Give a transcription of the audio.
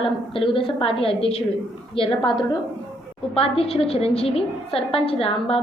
Telugu Desam party అధ్యక్షుడు ఎర్రపాత్రుడు, ఉపాధ్యక్షులు చిరంజీవి, సర్పంచ్ రాంబాబు.